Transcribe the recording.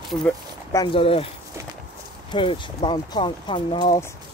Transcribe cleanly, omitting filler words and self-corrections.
With Ben's had a perch about a pound, pound and a half.